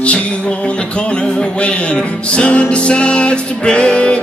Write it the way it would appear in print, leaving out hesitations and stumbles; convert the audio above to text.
You on the corner when sun decides to break.